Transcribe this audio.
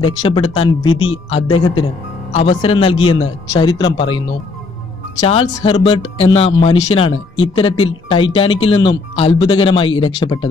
രക്ഷപ്പെടുത്താൻ വിധി അദ്ദേഹത്തിന് അവസരം നൽകിയെന്ന് ചരിത്രം പറയുന്നു. ചാൾസ് ഹെർബർട്ട് എന്ന മനുഷ്യനാണ് ഇത്തരത്തിൽ ടൈറ്റാനിക്കിൽ നിന്നും അത്ഭുതകരമായി രക്ഷപ്പെട്ടത്.